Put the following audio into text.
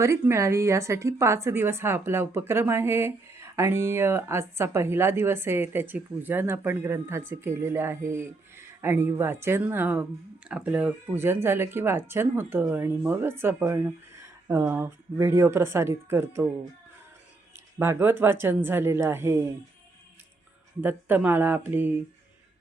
त्वरित मिळावी यासाठी 5 दिवस हा आपला उपक्रम आहे आणि आजचा पहिला दिवस आहे, त्याची पूजन आपण ग्रंथाचे केलेले आहे आणि वाचन आपलं पूजन झालं की वाचन होतं आणि मगच आपण व्हिडिओ प्रसारित करतो. भागवत वाचन झालेलं आहे. दत्तमाळा आपली.